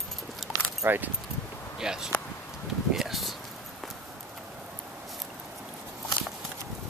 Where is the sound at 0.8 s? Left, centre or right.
Right.